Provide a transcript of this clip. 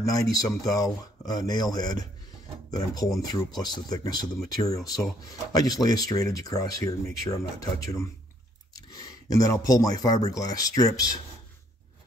90 some thou nail head that I'm pulling through, plus the thickness of the material. So I just lay a straight edge across here and make sure I'm not touching them. And then I'll pull my fiberglass strips.